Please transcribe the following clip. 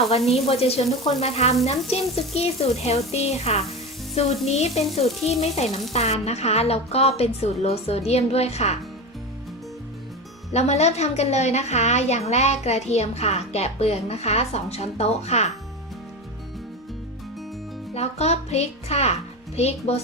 วันนี้โบจะชวนทุกคนมาทำน้ำจิ้มสุกี้สูตร healthy ค่ะ สูตรนี้เป็นสูตรที่ไม่ใส่น้ำตาลนะคะ แล้วก็เป็นสูตร low sodium ด้วยค่ะ เรามาเริ่มทำกันเลยนะคะ อย่างแรกกระเทียมค่ะ แกะเปลือกนะคะ 2 ช้อนโต๊ะค่ะ แล้วก็พริกค่ะ พริกโบ